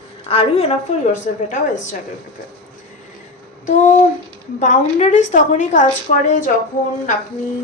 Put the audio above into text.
Are you enough for yourself, এটাও এসছে আগের গ্রুপে। তো বাউন্ডারিজ তখনই কাজ করে যখন আপনি